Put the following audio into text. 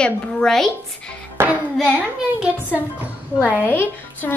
Get bright, and then I'm going to get some clay. So I'm